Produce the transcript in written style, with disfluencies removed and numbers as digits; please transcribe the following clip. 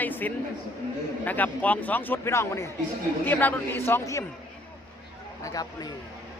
ศิลป์ นะครับกองสองชุดพี่น้องวันนี้ ทีมนักดนตรีสองทีม นะครับนี่